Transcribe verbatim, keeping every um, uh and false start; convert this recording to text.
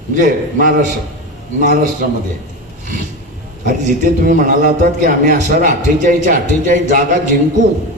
म्हणजे महाराष्ट्र महाराष्ट्रामध्ये. आणि जिथे तुम्ही म्हणाला होतात की आम्ही असं अठ्ठेचाळीसच्या अठ्ठेचाळीस जागा जिंकू.